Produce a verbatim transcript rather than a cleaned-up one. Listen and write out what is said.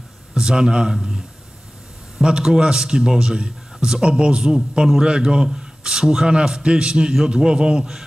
za nami. Matko łaski Bożej, z obozu ponurego, wsłuchana w pieśń jodłową,